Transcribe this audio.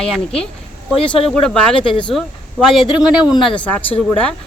న్యాయానికి పోలీసు వాళ్ళు కూడా బాగా తెలుసు, వాళ్ళు ఎదురుగానే ఉన్నారు సాక్షులు కూడా.